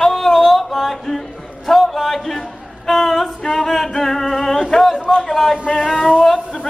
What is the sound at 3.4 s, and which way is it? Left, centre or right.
Music, centre.